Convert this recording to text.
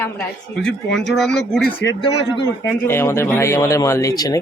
আমরা আছি। বলছি পঞ্চরত্ন গুড়ি সেট দেবো না শুধু পঞ্চরত্ন? এই আমাদের ভাই আমাদের মাল দিচ্ছে না।